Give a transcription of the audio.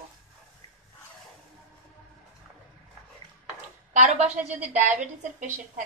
কারো বাসায় যদি ডায়াবেটিসের পেশেন্ট থাকে।